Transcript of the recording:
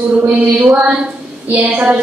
Grupo individual y en esa